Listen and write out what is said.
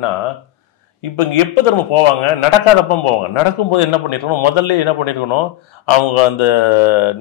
இப்போ இங்கே எப்போ திரும்ப போவாங்க? நடக்காதப்ப போவாங்க. நடக்கும்போது என்ன பண்ணிருக்கணும்? முதல்ல என்ன பண்ணிருக்கணும்? அவங்க அந்த